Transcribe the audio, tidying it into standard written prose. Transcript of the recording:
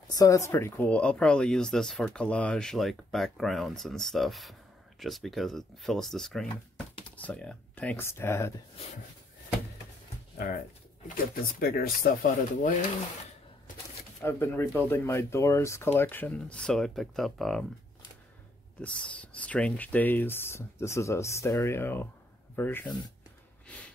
So that's pretty cool. I'll probably use this for collage, like backgrounds and stuff, just because it fills the screen. So yeah, thanks, Dad. Alright, get this bigger stuff out of the way. I've been rebuilding my Doors collection, so I picked up this Strange Days. This is a stereo version.